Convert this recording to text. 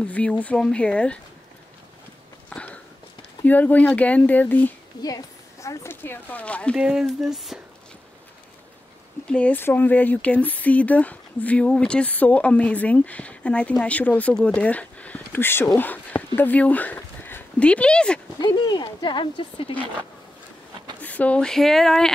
View from here. You are going again there, the Yes, I'll sit here for a while. There is this place from where you can see the view, which is so amazing, and I think I should also go there to show the view. Dee, please. No, I'm just sitting here. So here I